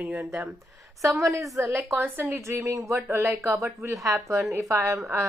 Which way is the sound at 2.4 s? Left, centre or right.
Right.